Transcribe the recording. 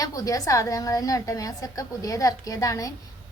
പുതിയ സാധനങ്ങൾ തന്നെ കേട്ടോ. മാക്സൊക്കെ പുതിയത് ഇറക്കിയതാണ്.